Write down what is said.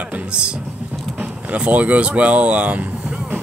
Happens. And if all goes well,